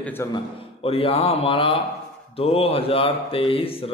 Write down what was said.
चलना। और यहाँ हमारा 2023।